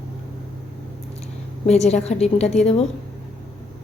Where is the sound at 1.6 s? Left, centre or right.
Left.